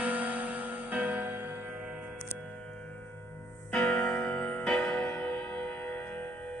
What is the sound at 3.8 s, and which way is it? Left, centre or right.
Keyboard, centre.